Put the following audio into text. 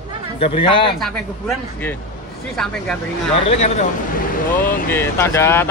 Gabringan. Sampai kuburan. Nggih. Si sampai Gabringan. Ya ngene to. Oh, nggih, tanda.